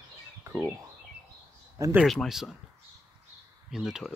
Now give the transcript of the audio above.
Cool. And there's my son in the toilet.